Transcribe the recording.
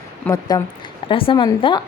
మొత్తం రసం అంతా.